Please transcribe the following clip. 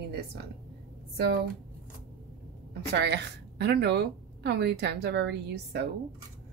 This one. So, I'm sorry, I don't know how many times I've already used so.